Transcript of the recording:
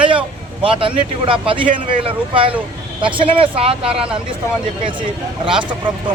వాటన్నిటి కూడా 15,000 రూపాయలు తక్షణమే సహకారాన్ని అందిస్తామని చెప్పేసి రాష్ట్ర ప్రభుత్వం.